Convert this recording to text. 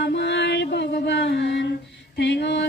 Amar Bhogoban, tengo.